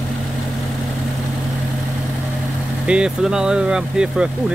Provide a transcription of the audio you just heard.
Here for another, here for